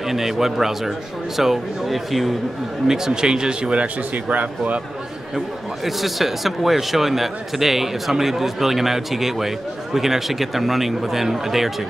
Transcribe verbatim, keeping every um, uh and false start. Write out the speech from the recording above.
In a web browser. So if you make some changes, you would actually see a graph go up. It's just a simple way of showing that today, if somebody is building an I O T gateway, we can actually get them running within a day or two.